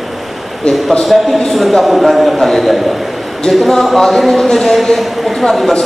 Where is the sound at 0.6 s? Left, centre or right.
Centre.